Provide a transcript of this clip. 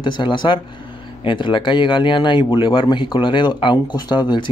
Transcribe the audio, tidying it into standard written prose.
Salazar, entre la calle Galeana y Boulevard México Laredo, a un costado del